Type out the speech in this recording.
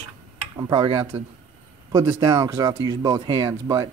I'm probably gonna have to put this down because I have to use both hands, but